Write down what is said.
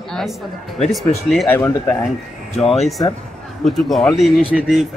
Very specially, I want to thank Joy sir, who took all the initiative.